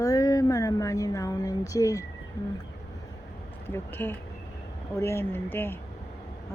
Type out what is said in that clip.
얼마나 많이 나오는지. 이렇게 오래 했는데.